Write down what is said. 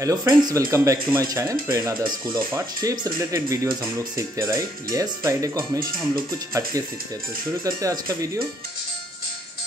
Hello friends, welcome back to my channel Prerna the school of art. Shapes related videos हम लोग सीखते हैं, right? Yes, Friday को हमेशा हम लोग कुछ हटके सीखते हैं। तो शुरू करते हैं आज का वीडियो।